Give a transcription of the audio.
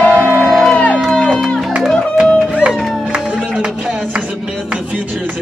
Remember, the past is a myth, the future is